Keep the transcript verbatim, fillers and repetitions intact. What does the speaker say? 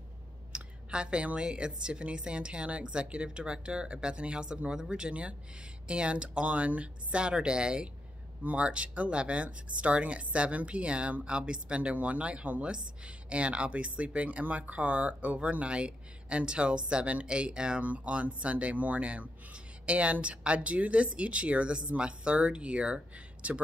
Hi family, it's Tiffany Santana, Executive Director at Bethany House of Northern Virginia. And on Saturday, March eleventh, starting at seven P M, I'll be spending one night homeless, and I'll be sleeping in my car overnight until seven A M on Sunday morning. And I do this each year. This is my third year to